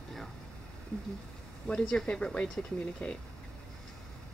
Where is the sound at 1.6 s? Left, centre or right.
Centre.